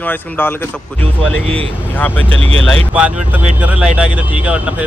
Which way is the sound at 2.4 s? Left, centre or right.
Centre.